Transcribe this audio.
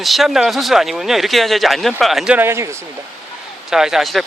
시합 나간 선수 아니군요. 이렇게 하셔야지 안전하게 하시는 게 좋습니다. 자, 이제 아시다.